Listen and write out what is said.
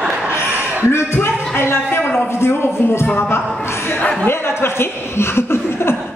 Le twerk, elle l'a fait, on l'a en vidéo, on vous montrera pas. Mais elle a twerké.